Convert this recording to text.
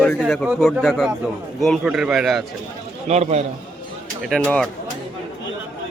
Quality দেখো, ঠোঁট দেখো, একদম গোম ঠোঁটের বাইরে আছে। নর পায়রা। এটা নর।